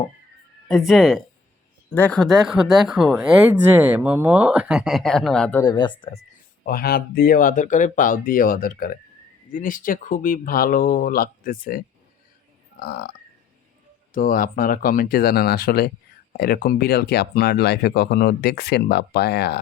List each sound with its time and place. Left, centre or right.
0.7 s speech: centre
6.7 s speech: left
14.1 s speech: left